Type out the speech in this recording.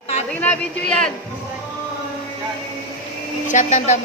Tingnan na video yan. Shut down.